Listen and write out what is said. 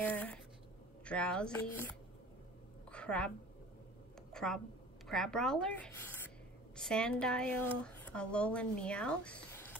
Drowsy, Crabrawler, Sandile, Alolan Meowth.